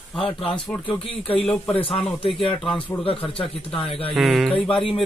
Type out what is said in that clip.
हाँ, ट्रांसपोर्ट, क्योंकि कई लोग परेशान होते हैं कि यार ट्रांसपोर्ट का खर्चा कितना आएगा। ये कई बार।